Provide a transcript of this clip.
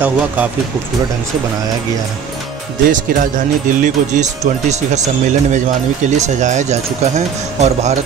हुआ काफ़ी खूबसूरत ढंग से बनाया गया है। देश की राजधानी दिल्ली को G20 शिखर सम्मेलन मेजबानी के लिए सजाया जा चुका है और भारत।